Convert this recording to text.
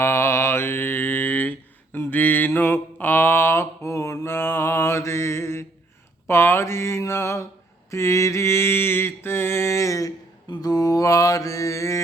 দিন আপনারে, পারি না ফিরিতে দুয়ারে।